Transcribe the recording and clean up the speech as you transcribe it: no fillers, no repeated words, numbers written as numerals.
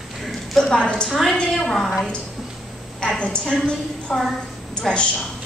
But by the time they arrived at the Tinley Park dress shop,